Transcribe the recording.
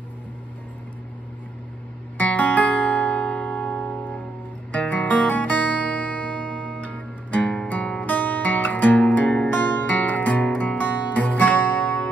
(no speech)